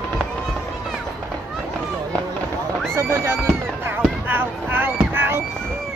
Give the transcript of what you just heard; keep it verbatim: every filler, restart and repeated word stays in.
Someone down there like, ow, ow, ow, ow.